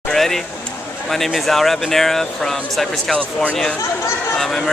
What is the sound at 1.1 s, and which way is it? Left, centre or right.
Speech, centre.